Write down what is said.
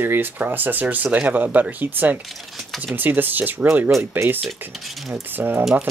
Series processors, so they have a better heatsink. As you can see, this is just really, really basic. It's nothing.